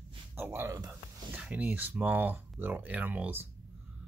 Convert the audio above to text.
A lot of tiny, small little animals.